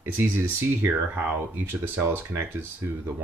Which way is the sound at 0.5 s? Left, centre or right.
Right.